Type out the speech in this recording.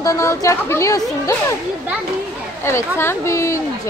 Alacak biliyorsun değil mi? Ben büyüyeceğim. Evet, sen büyüyünce.